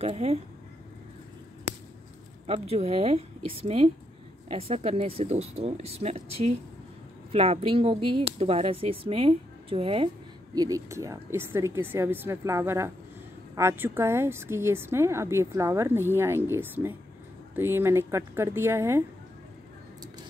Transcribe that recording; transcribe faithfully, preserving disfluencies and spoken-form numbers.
है। अब जो है इसमें ऐसा करने से दोस्तों इसमें अच्छी फ्लावरिंग होगी दोबारा से। इसमें जो है ये देखिए आप इस तरीके से अब इसमें फ्लावर आ, आ चुका है इसकी, ये इसमें अब ये फ्लावर नहीं आएंगे इसमें, तो ये मैंने कट कर दिया है।